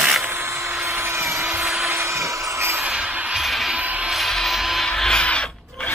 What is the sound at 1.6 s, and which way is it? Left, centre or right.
Vacuum cleaner, centre.